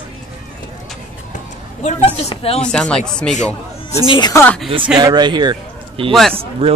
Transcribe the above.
What if I just fell? You sound like Smeagol. Smeagol. This guy right here. He's What? Really.